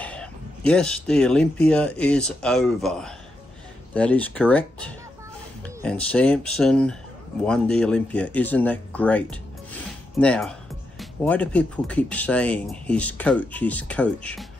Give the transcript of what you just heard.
Yes, the Olympia is over. That is correct. And Samson won the Olympia. Isn't that great? Now, why do people keep saying his coach, his coach?